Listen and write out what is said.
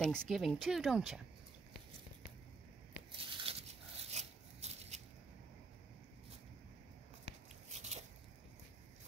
Thanksgiving too, don't you?